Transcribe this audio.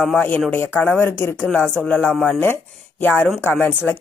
என்னுடைய கணவருக்கு இருக்குன்னு நான் சொல்லலாமான்னு யாரும் கமெண்ட்ஸில்.